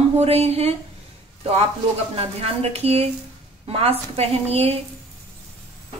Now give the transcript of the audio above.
हो रहे हैं, तो आप लोग अपना ध्यान रखिए, मास्क पहनिए।